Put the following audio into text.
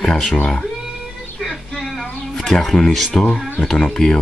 Ζώα. Φτιάχνουν ιστό με τον οποίο